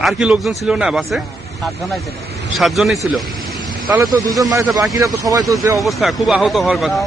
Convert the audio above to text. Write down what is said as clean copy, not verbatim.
আর কি লোকজন ছিল না বাসে? সাতজনই ছিল। সাতজনই ছিল। তাহলে তো দুজন মারা গেছে, বাকিরা তো সবাই তো যে অবস্থা খুব আহত হওয়ার কথা।